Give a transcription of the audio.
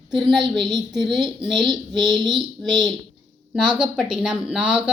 திருநெல்வேலி திரு நெல் வேலி வேல். நாகப்பட்டினம். நாக.